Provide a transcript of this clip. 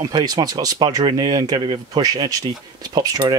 Piece, once I've got a spudger in there and gave it a bit of a push, it actually just pops straight